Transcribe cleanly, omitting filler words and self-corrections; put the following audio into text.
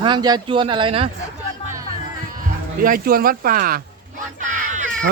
ฮานยายจวนอะไรนะ ยายจวนวัดป่า